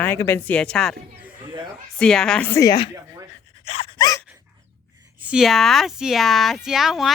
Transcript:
ให้ก็เป็นเสียชาติ เสียค่ะเสีย เสีย เสีย เสียหัว